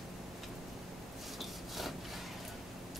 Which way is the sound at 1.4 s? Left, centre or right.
Centre.